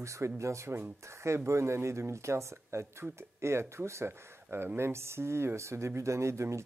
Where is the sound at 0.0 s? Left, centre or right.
Right.